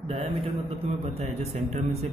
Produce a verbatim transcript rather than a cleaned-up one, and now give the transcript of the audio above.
Diameter मतलब तुम्हें पता है जो सेंटर में से।